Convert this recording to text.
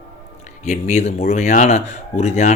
என் மீது முழுமையான உறுதியான.